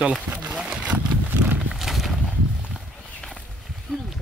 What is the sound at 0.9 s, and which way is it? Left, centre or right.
Horse, right.